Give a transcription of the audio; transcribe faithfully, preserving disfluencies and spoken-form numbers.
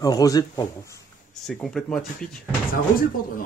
Un rosé de Provence. C'est complètement atypique. C'est un rosé pour toi.